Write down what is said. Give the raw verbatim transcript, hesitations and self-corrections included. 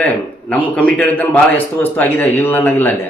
ನಮ್ಮ ಕಮಿಟಿ ಭಾಳ ಎಷ್ಟು ವಸ್ತು ಆಗಿದೆ, ಇಲ್ಲಿ ನನಗಿಲ್ಲ ಅಲ್ಲಿ.